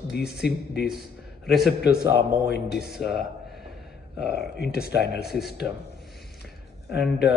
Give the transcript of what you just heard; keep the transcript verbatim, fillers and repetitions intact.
These, these receptors are more in this uh, uh, intestinal system. And uh,